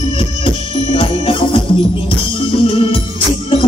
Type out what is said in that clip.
ไกลนะเข้าไปอีกนิด ชิดนะ